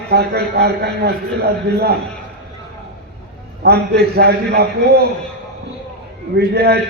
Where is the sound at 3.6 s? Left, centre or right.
Right.